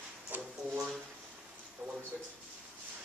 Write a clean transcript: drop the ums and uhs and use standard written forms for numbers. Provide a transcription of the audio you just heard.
1 4, and 1 6.